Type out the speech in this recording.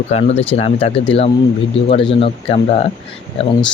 কাণ্ড দেখছেন, আমি তাকে দিলাম ভিডিও করার জন্য ক্যামেরা এবং।